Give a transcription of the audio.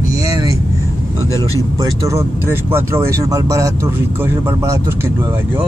Nieve, donde los impuestos son 3, 4 veces más baratos, 5 veces más baratos que en Nueva York.